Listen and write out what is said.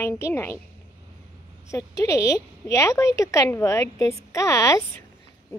99. So today we are going to convert this cars.